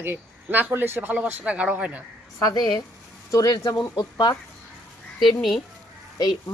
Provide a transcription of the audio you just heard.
না করলে সে ভালোবাসাটা গাঢ় হয় না। ছাদে চোরের যেমন উৎপাত, তেমনি এই।